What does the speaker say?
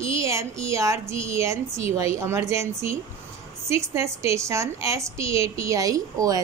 EMERGENCY, emergency. Sixth है station, STATION।